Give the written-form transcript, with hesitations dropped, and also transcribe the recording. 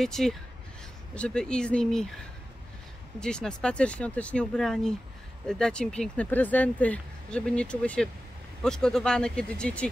Dzieci, żeby iść z nimi gdzieś na spacer świątecznie ubrani, dać im piękne prezenty, żeby nie czuły się poszkodowane, kiedy dzieci.